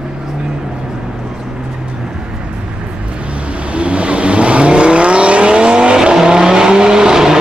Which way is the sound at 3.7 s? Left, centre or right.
Right.